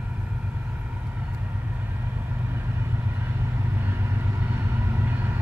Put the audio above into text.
(no speech)